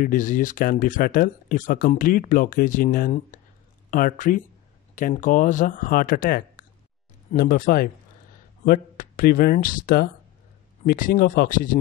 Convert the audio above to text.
Disease can be fatal if a complete blockage in an artery can cause a heart attack. Number 5. What prevents the mixing of oxygen?